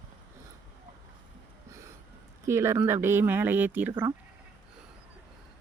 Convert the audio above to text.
கீழே இருந்து அப்படியே மேலே ஏற்றிருக்கிறோம்.